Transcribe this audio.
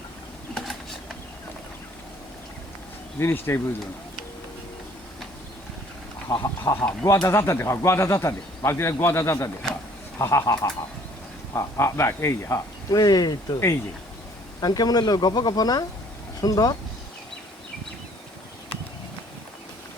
জিনিসটাই বুঝলো না। হা হা হা হা, গোয়াদা যাতা দে, হ্যাঁ গোয়াদা যাতা দে, বালতিটা গোয়াদা যাতা দে। হ্যাঁ হা হা হা হা হা হা হা, ব্যাস, এই যে, হ্যাঁ। এই তো। এই যে। এখন কেমন হলো? গপ গপ না সুন্দর?